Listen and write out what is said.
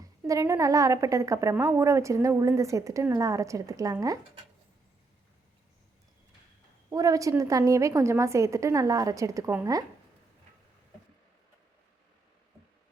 இந்த ரெண்டும் நல்லா அரைப்பட்டதுக்கப்புறமா ஊற வச்சுருந்த உளுந்தை சேர்த்துட்டு நல்லா அரைச்சி எடுத்துக்கலாங்க. ஊற வச்சுருந்த தண்ணியவே கொஞ்சமாக சேர்த்துட்டு நல்லா அரைச்சி எடுத்துக்கோங்க.